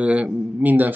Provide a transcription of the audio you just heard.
Minden.